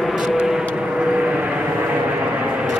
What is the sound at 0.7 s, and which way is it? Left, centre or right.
Vehicle, right.